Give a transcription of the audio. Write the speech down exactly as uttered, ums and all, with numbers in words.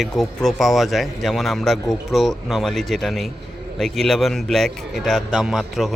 GoPro পাওয়া যায়, যেমন আমরা গোপ্রো নর্মালি যেটা নেই, like eleven black, এটার দাম মাত্র।